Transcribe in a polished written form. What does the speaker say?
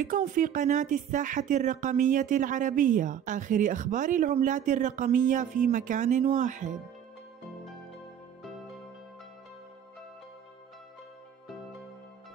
بكم في قناة الساحة الرقمية العربية، آخر أخبار العملات الرقمية في مكان واحد.